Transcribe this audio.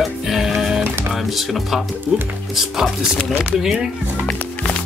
And I'm just gonna pop this one open here.